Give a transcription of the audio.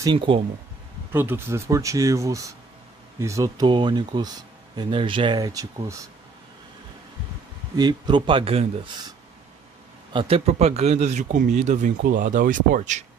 Assim como produtos esportivos, isotônicos, energéticos e propagandas. Até propagandas de comida vinculada ao esporte.